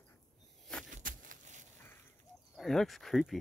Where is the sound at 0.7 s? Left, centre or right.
Centre.